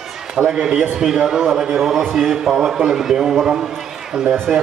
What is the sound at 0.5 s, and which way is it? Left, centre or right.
A man's voice, centre.